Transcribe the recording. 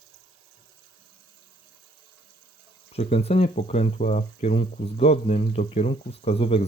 Przekręcenie pokrętła w kierunku zgodnym do kierunku wskazówek.